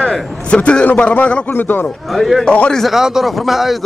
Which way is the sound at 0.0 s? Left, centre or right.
Centre.